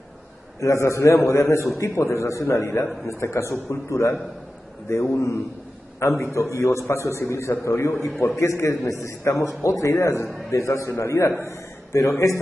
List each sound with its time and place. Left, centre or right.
0.6 s a man's voice: left
3.5 s a man's voice: left
10.5 s a man's voice: left